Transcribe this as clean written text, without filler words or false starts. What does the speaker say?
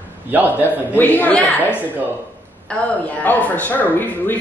Y'all definitely did. We have Mexico. Oh yeah. Oh, for sure. We've